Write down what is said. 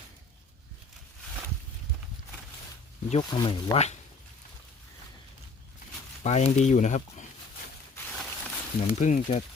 ยกทำไมวะ ปลายังดีอยู่นะครับ เหมือนเพิ่งจะ